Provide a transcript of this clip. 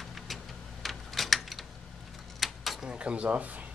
And it comes off.